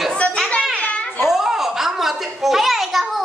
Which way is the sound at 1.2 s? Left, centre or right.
Centre.